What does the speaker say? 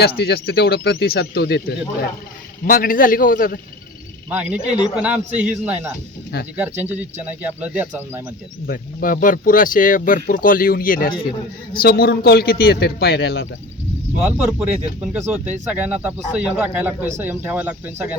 जास्तीत जास्त तेवढा प्रतिसाद तो देतोय. मागणी झाली का हो दादा? मागणी केली, पण आमचं हीच नाही ना, म्हणजे घरच्यांचीच इच्छा नाही की आपलं द्यायचाच नाही म्हणतात. बर, भरपूर असे भरपूर कॉल येऊन गेले असतील. समोरून कॉल किती येतात पायऱ्याला आता? कॉल भरपूर येतात, पण कसं होतंय, सगळ्यांना आता आपलं संयम राखायला लागतोय, संयम ठेवायला लागतोय आणि सगळ्यांना.